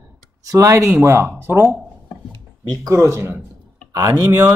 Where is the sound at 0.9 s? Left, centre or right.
Right.